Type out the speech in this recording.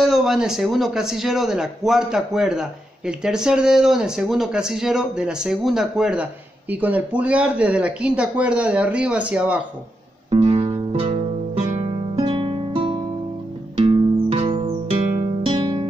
Dedo va en el segundo casillero de la cuarta cuerda, el tercer dedo en el segundo casillero de la segunda cuerda y con el pulgar desde la quinta cuerda de arriba hacia abajo.